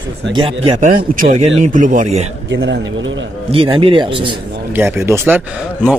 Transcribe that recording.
Gap gap, 3 oyga 1000 puli borga. Генеральный bo'laveradi. Gen ham beryapsiz. Gap yo'q, do'stlar.